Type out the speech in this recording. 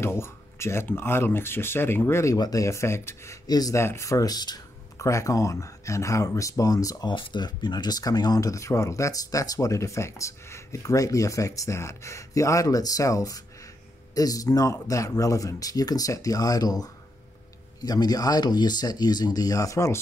Idle jet and idle mixture setting, really what they affect is that first crack on and how it responds off the, you know, just coming onto the throttle. That's what it affects. It greatly affects that. The idle itself is not that relevant. You can set the idle. I mean, the idle you set using the throttle.